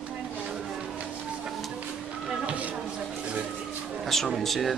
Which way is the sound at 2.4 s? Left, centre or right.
Right.